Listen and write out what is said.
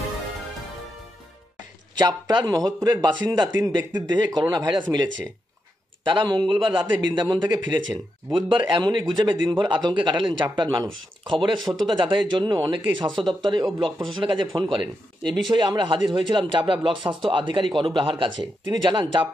চাপড়ার মহৎপুরের বাসিন্দা তিন ব্যক্তির দেহে করোনা ভাইরাস মিলেছে। তারা মঙ্গলবার রাতে বৃন্দাবন থেকে ফিরেছেন। বুধবার এমনই গুজবে দিনভর আতঙ্কে কাটালেন চাপড়ার মানুষ। খবরের সত্যতা যাচাইয়ের জন্য অনেকেই স্বাস্থ্য দপ্তরে ও ব্লক প্রশাসনের কাছে ফোন করেন। এ বিষয়ে আমরা হাজির হয়েছিলাম চাপড়া ব্লক স্বাস্থ্য আধিকারিক অরূপ রাহার কাছে। তিনি জানান,